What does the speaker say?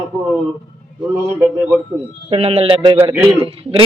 నాకు 270 పడుతుంది. 270 పడుతుంది.